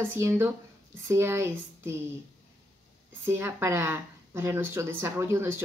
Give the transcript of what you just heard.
Haciendo sea para nuestro desarrollo, nuestro